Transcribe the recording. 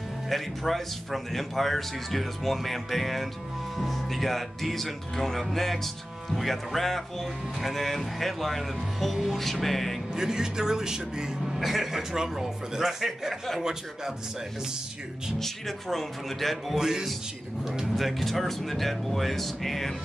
Eddie Price from the Empires, he's doing his one-man band. You got Deezen going up next. We got the raffle, and then headlining the whole shebang. There really should be a drum roll for this. Right. For what you're about to say, because it's huge. Cheetah Chrome from the Dead Boys. The Cheetah Chrome. The guitarist from the Dead Boys, and